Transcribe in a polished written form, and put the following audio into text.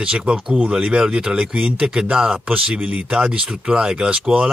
C'è qualcuno a livello dietro le quinte che dà la possibilità di strutturare che la scuola.